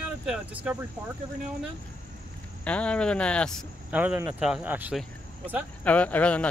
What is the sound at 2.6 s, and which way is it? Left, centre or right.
Speech, centre.